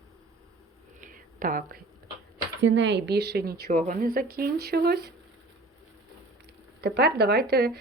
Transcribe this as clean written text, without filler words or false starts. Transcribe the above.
Так, з тіней більше нічого не закінчилось. Тепер давайте.